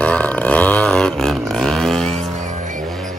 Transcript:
(no speech)